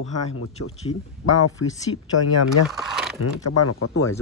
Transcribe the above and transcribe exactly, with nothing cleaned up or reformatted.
Hai một triệu chín, bao phí ship cho anh em nhé. Ừ, các bác nào có tuổi.